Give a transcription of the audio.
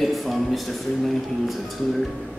From Mr. Freeman, he was a tutor.